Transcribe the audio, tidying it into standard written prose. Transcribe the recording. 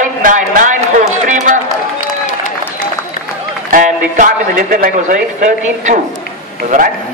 899 for Screamer. And the time in the left hand lane was a 13.2. Was that right?